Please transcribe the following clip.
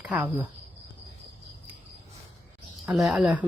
ข้าวอยู่ อร่อย อร่อย